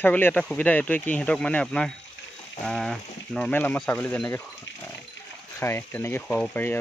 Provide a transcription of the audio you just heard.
ছাগলী এটা সুবিধা এইটোৱে কি, সিহঁতক মানে আপোনাৰ নৰ্মেল আমাৰ ছাগলী যেনেকৈ খায় তেনেকৈ খুৱাব পাৰি।